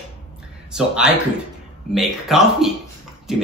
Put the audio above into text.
So I could make coffee.